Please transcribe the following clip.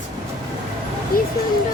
কি সুন্দর।